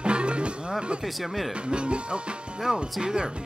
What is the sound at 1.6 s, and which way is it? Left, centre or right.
Speech, right.